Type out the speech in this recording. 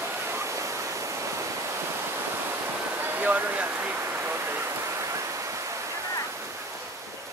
Iyo, anu ya, si.